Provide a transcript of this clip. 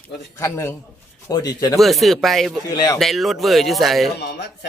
คันหนึ่งโอ้ดีใจนะ เวอร์ซื้อไป ซื้อแล้ว ได้รถเวอร์อยู่ใส่ หมอมา